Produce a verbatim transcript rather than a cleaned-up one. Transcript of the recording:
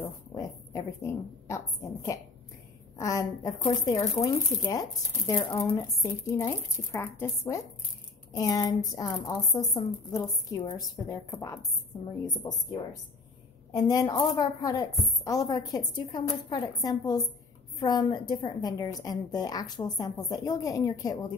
With everything else in the kit. Um, of course, they are going to get their own safety knife to practice with, and um, also some little skewers for their kebabs, some reusable skewers. And then all of our products, all of our kits do come with product samples from different vendors, and the actual samples that you'll get in your kit will